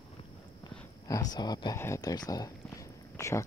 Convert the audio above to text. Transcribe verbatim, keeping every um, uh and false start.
Uh, so up ahead there's a truck.